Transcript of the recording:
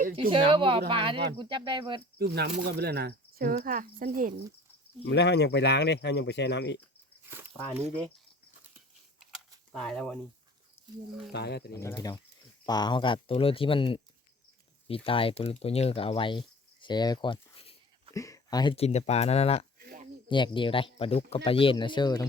เชื่อบ่ปลาเนี่ยกูจับได้เบิด จุ่มน้ำมันก็ไปเลยนะ เชื่อค่ะ ฉันเห็น มันแล้วเฮายังไปล้างเด้เฮายังไปแช่น้ำอีก ปลานี้เด้ ตายแล้ววันนี้ ตายแล้วตัวนี้ นี่พี่น้องปลาเขากัดตัวเลือที่มัน มีตายตัวเยอะก็เอาไว้แช่ไว้ก่อน เอาให้กินแต่ปลานั่นละ แยกเดียวได้ปลาดุกกับปลาเย็นนะเซอร์ทั้ง